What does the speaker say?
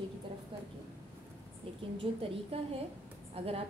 की तरफ करके। लेकिन जो तरीका है, अगर आप